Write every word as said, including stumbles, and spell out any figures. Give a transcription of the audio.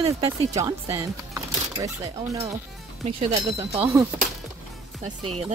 This Betsey Johnson bracelet. Oh no. Make sure that doesn't fall. Let's see.